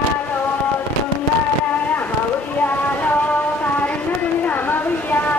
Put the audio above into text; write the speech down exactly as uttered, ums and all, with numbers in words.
సుందర రామ ఉయ్యాలో, కారుణ్య రామ ఉయ్యాలో.